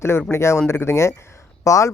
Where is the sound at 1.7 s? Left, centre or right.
Left.